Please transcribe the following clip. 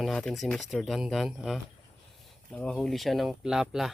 Natin si Mr. Dandan, ah. Nakahuli siya ng plapla.